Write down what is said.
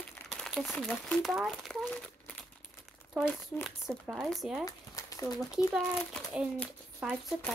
This lucky bag thing. Toy Sweet Surprise, yeah. So lucky bag and 5 surprises.